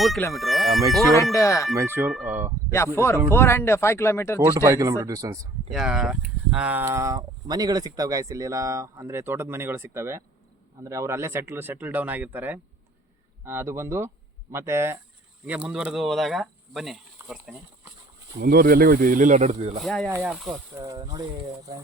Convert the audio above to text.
3 kilometre. Make sure. And Make sure. Yeah, 4 and 5 kilometer. 4 to 5 kilometer distance. ಯಾ, ಮನೆಗಳು ಸಿಗ್ತವೆ guys ಇಲ್ಲಿ ಎಲ್ಲ. ಅಂದರೆ ತೋಟದ ಮನೆಗಳು ಸಿಗ್ತವೆ. ಅಂದರೆ ಅವ್ರು ಅಲ್ಲೇ ಸೆಟಲ್ ಡೌನ್ ಆಗಿರ್ತಾರೆ. ಅದು ಬಂದು ಮತ್ತೆ ಹಿಂಗೆ ಮುಂದುವರೆದು ಹೋದಾಗ ಬನ್ನಿ, ತೋರಿಸ್ತೀನಿ. ಮುಂದುವರೆದು ಎಲ್ಲಿಗೆ ಹೋಯ್ತು? ಎಲ್ಲೆಲ್ಲಿ ಅಡ್ಡಾಡ್ತಿದ್ಯಲ್ಲ? ಯಾ, ಅಫ್ಕೋರ್ಸ್. ನೋಡಿ ಫ್ರೆಂಡ್ಸ್.